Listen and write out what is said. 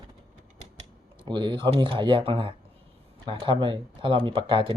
หรือเขามีขายแยกต่างหาก นะถ้าเรามีปากกาเจ